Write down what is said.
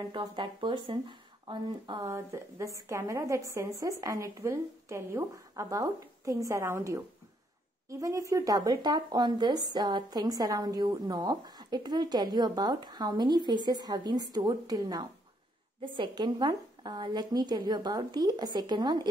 Of that person on this camera that senses, and it will tell you about things around you. Even if you double tap on this things around you knob, it will tell you about how many faces have been stored till now. The second one, let me tell you about the second one.